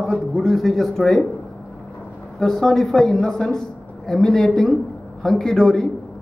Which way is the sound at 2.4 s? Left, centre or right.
Centre.